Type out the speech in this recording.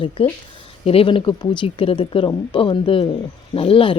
இருக்குது. இறைவனுக்கு பூஜிக்கிறதுக்கு ரொம்ப வந்து நல்லா.